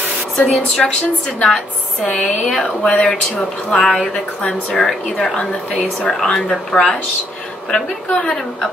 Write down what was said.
So the instructions did not say whether to apply the cleanser either on the face or on the brush, but I'm going to go ahead and